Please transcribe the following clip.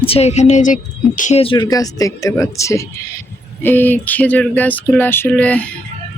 আচ্ছা, এখানে যে খেজুর গাছ দেখতে পাচ্ছি, এই খেজুর গাছগুলো আসলে।